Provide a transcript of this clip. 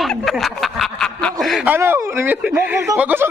Ano? Makusog. Makusog.